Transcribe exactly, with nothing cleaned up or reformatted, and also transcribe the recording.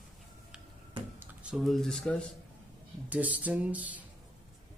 So we'll discuss distance.